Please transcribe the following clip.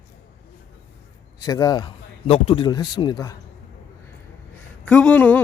제가 넋두리를 했습니다. 그분은.